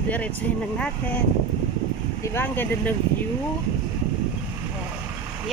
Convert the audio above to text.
Diretsuhin lang natin. Diba? Ang ganda ng view. Oh.